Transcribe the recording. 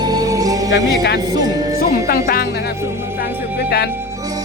จะมีการซุ่มต่างๆนะครับ ซุ่มต่างๆซึ่งเป็นการ